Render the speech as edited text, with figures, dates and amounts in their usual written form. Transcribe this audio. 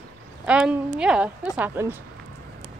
And yeah, this happened.